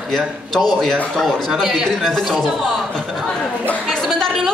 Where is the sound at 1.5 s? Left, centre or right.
Centre.